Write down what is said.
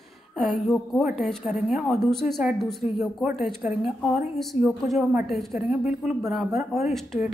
योक को अटैच करेंगे और दूसरी साइड दूसरी योक को अटैच करेंगे। और इस योक को जब हम अटैच करेंगे बिल्कुल बराबर और स्ट्रेट।